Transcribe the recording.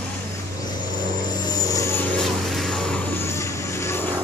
(no speech)